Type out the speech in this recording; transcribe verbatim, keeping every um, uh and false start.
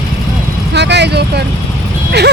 हा काय जोकर?